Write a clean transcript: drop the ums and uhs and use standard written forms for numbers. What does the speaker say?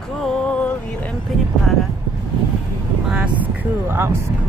School, UM Peñaclara. My school, our school.